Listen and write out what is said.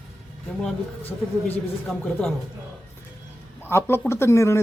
त्यामुळे आम्ही सतत बीजेपीचंच काम करत राहणार आहोत. आपला कुठेतरी निर्णय.